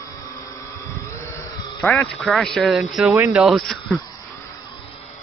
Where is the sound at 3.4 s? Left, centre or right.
Centre.